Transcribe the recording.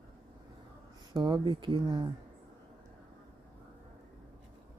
Sobe aqui na.